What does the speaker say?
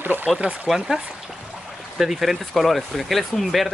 Otras cuantas de diferentes colores, porque aquel es un verde.